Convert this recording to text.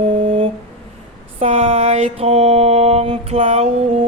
ทรายทองเคล้า